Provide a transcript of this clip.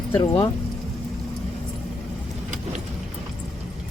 எடுத்துருவோம்.